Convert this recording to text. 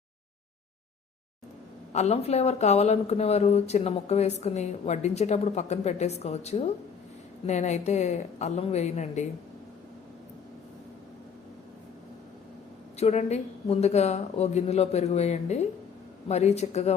అల్లం ఫ్లేవర్ కావాలనుకునేవారు చిన్న ముక్క వేసుకుని వడ్డించేటప్పుడు పక్కన పెట్టేసుకోవచ్చు. నేనైతే అల్లం వేయనండి. చూడండి, ముందుగా ఓ గిన్నెలో పెరుగు వేయండి. మరీ చిక్కగా.